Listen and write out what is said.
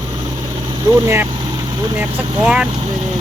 ดูแหนบ ดูแหนบสักก่อน นี่